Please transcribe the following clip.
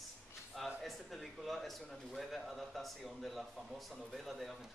Esta película es una nueva adaptación de la famosa novela de aventuras.